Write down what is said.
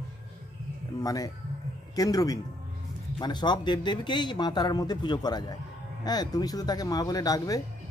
মানে কেন্দ্রবিন্দু, মানে সব দেবদেবীকেই মা তারার মধ্যে পুজো করা যায়। হ্যাঁ, তুমি শুধু তাকে মা বলে ডাকবে।